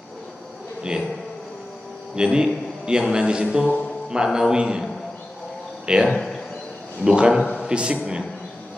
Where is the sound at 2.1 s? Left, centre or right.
Centre.